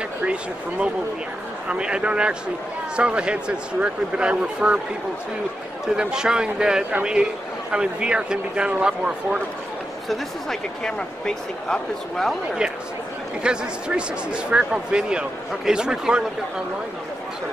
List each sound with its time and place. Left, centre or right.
0.2 s speech: centre
5.9 s speech: centre
10.0 s speech: centre
13.4 s speech: centre